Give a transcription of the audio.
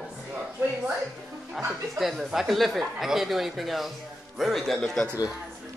Wait, what? I could just deadlift. I can lift it. I can't do anything else. Ray Ray deadlift that today.